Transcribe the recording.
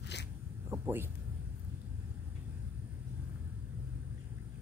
Oh boy.